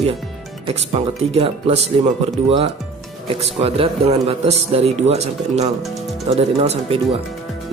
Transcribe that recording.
Ya, x pangkat 3 plus 5/2 x kuadrat dengan batas dari 2 sampai 0 atau dari 0 sampai 2.